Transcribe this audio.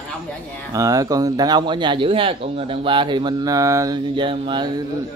Còn đàn ông ở nhà giữ ha, còn đàn bà thì mình về mà.